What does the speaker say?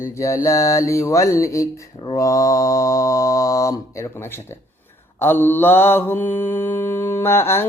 জালালি ওয়াল ইকরাম, এরকম একসাথে। আল্লাহুম্মা।